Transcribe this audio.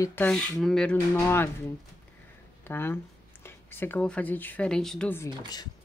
Fita número 9, tá? Isso aqui eu vou fazer diferente do vídeo.